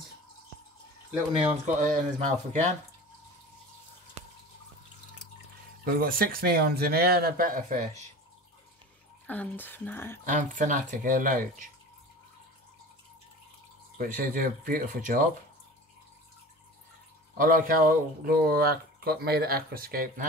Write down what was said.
Little Neon's got it in his mouth again. We've got 6 neons in here and a betta fish. And Fanatic. And Fanatic, a loach. Which they do a beautiful job. I like how Laura got made an aquascape now.